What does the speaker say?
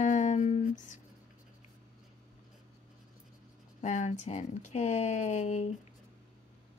Fountain K.